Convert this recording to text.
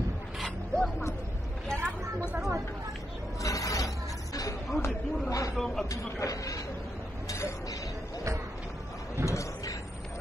Дуже, дуже вам.